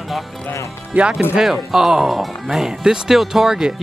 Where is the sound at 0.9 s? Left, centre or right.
Right.